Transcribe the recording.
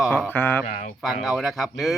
เพราะครับ ฟังเอานะครับเด้อ